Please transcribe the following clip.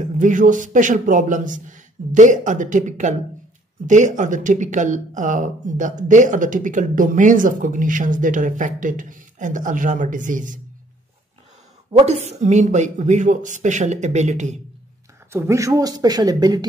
Visuospatial problems, they are the typical domains of cognitions that are affected in the Alzheimer's disease. What is meant by visuospatial ability? So visuospatial ability